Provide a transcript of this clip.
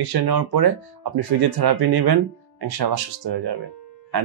চিকিৎসা নেওয়ার পরে আপনি ফিজিওথেরাপি নেবেন, ইনশাআল্লাহ সুস্থ হয়ে যাবেন।